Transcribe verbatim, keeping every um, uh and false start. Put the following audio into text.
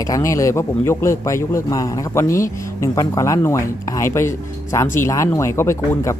ครั้งแน่เลยเพราะผมยกเลิกไปยกเลิกมานะครับวันนี้ พัน กว่าล้านหน่วยหายไป สามถึงสี่ ล้านหน่วยก็ไปคูณกับ